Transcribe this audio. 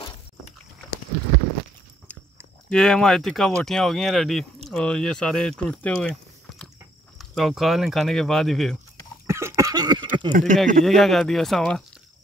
ये हमारी टिक्का बोटियाँ हो गई हैं रेडी और ये सारे टूटते हुए, तो खा लें, खाने के बाद ही फिर। ठीक है, ये क्या कर दिया सामान।